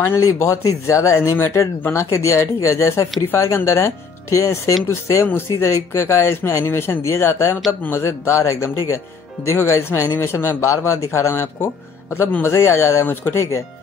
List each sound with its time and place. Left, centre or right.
0.0 s speech: left